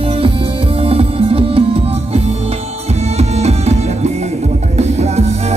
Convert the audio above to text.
และพี่บวชเป็นพระ